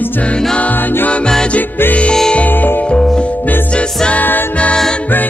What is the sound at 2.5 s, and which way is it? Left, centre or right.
Music, left.